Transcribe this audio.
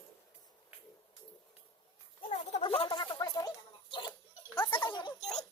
Di ka buntag ang hapon pulos yuri. Oh, totoo yun.